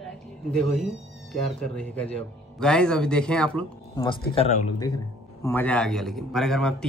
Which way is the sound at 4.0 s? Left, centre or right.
Centre.